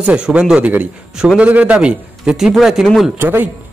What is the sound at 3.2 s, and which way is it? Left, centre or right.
Speech, right.